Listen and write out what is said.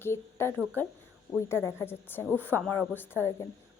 গেটটা ঢোকার ওইটা দেখা যাচ্ছে। উফ, আমার অবস্থা দেখেন।